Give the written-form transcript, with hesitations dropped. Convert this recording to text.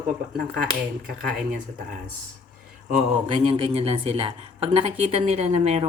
Ng kain, kakain yan sa taas. Oo, ganyan-ganyan lang sila. Pag nakikita nila na merong